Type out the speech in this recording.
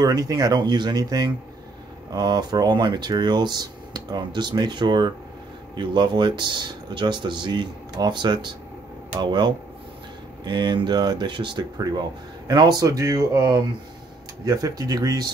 Or anything, I don't use anything for all my materials. Just make sure you level it, adjust the Z offset well, and they should stick pretty well. And also do 50 degrees.